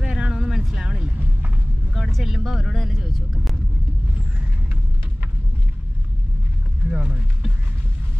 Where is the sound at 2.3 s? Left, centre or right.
Centre.